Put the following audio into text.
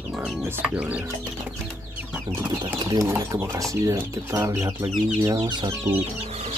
Teman, di spill ya. Nanti kita kirim ini ke Bekasi ya. Kita lihat lagi yang satu.